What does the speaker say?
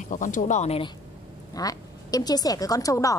Có con trâu đỏ này này. Đấy, em chia sẻ cái con trâu đỏ.